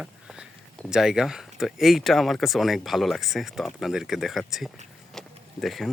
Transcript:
জায়গা। তো এইটা আমার কাছে অনেক ভালো লাগছে, তো আপনাদেরকে দেখাচ্ছি, দেখেন।